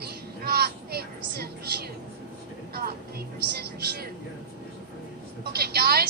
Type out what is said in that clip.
Rock, paper, scissors, shoot. Rock, paper, scissors, shoot. Okay, guys.